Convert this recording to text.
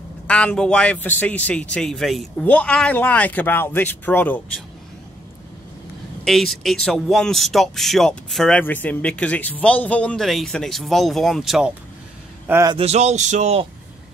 And we're wired for CCTV. What I like about this product is it's a one-stop shop for everything, because it's Volvo underneath and it's Volvo on top. There's also